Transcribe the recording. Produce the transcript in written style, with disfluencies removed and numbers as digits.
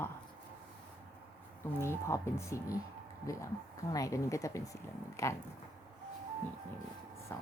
ตรงนี้พอเป็นสี เหลืองข้างในตัวนี้ก็จะเป็นสีเหลืองเหมือนกัน นี่หนึ่งสอง